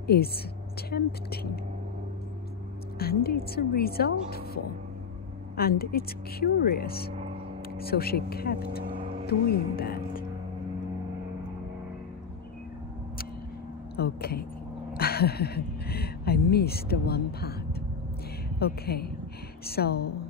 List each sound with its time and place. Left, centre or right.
0.0 s a woman's voice: left
3.0 s speech: left
5.6 s speech: left
13.9 s speech: left